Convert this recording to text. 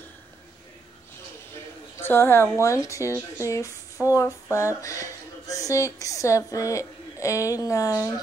So I have 1, 2, 3, 4, 5, 6, 7, 8, 9,